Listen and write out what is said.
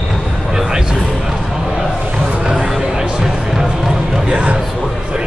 He had eye surgery not too long ago. He had eye surgery not too long ago. Yeah.